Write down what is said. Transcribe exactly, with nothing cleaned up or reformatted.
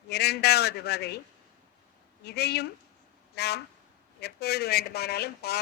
இரண்டாவது வகை. இதையும் நாம் எப்பொழுது வேண்டுமானாலும்.